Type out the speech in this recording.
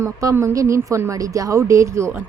ಅಪ್ಪ ಅಮ್ಮಂಗೆ ನೀನು ಫೋನ್ ಮಾಡಿದ್ಯಾ? How dare you ಅಂತ.